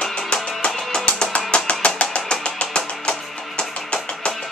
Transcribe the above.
(no speech)